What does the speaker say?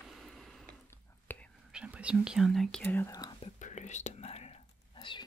Ok, j'ai l'impression qu'il y a un œil qui a l'air d'avoir un peu plus de mal à suivre.